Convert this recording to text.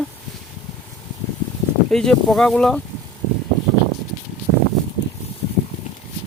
এই যে পোকাগুলো।